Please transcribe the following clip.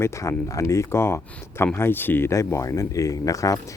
ไม่ทัน อันนี้ก็ทำให้ฉี่ได้บ่อยนั่นเองนะครับ